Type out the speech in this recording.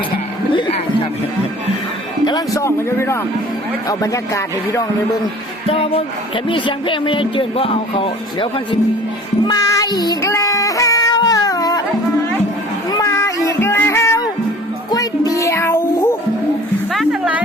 กำลังซ้อมกันอยู่พี่น้อง เอาบรรยากาศให้พี่น้องได้เบิ่ง แต่ว่าบ่ แค่มีเสียงเพลงไม่ได้เจือนบ่เอาเขา เดี๋ยวเพิ่นสิมาอีกแล้ว มาอีกแล้ว ก๋วยเตี๋ยว มาตั้งหลาย